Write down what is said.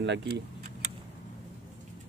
Lagi.